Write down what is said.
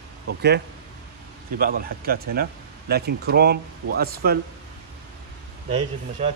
Okay، في بعض الحكات هنا، لكن كروم واسفل لا يوجد مشاكل.